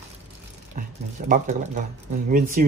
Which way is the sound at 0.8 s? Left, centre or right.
Right.